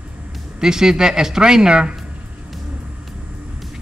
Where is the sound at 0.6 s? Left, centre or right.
Centre.